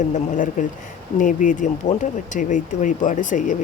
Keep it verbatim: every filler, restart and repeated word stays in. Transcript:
மலர்கள், நெய்வேத்தியம் போன்றவற்றை வைத்து வழிபாடு செய்ய.